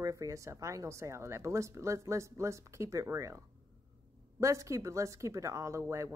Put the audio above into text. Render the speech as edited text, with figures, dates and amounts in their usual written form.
Real for yourself. I ain't gonna say all of that, but let's keep it real. Let's keep it all the way.